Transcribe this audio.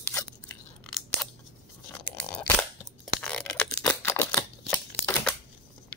(no speech)